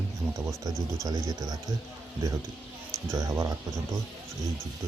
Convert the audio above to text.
এমত অবস্থায় যুদ্ধ চালিয়ে যেতে থাকে দেহতি। জয় হওয়ার আগ পর্যন্ত এই যুদ্ধ।